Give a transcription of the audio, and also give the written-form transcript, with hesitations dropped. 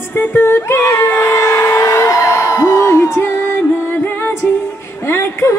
তোকে হয়ে জানা রাজি এক।